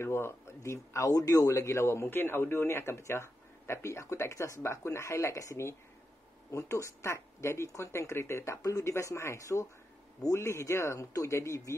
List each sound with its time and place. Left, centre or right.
0.0 s speech: left
8.6 s speech: left
8.9 s speech: left